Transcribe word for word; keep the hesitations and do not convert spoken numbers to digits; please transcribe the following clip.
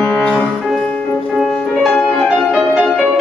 (no speech)